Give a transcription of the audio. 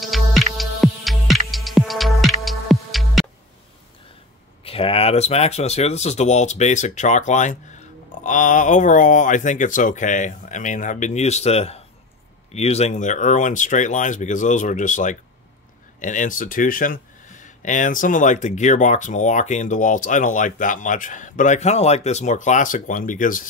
Catus Maximus here. This is DeWalt's basic Chalkline. Overall, I think it's okay. I mean, I've been used to using the Irwin straight lines because those were just like an institution. And some of like the Gearbox Milwaukee and DeWalt's, I don't like that much. But I kind of like this more classic one because